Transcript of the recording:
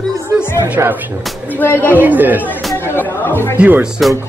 What is this contraption? Where I got yesterday. You are so